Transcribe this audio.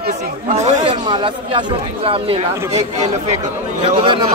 Possible. Actuellement, la situation qui nous a amené là est le fait que le gouvernement.